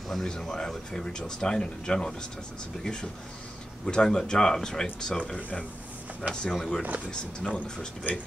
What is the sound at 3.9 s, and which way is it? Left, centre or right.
Speech, centre.